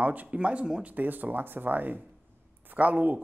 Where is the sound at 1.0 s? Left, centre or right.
Right.